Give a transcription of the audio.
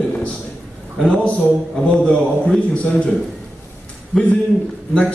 And also about the operating center. Within next